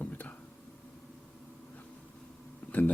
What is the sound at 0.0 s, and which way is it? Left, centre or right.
Whispering, left.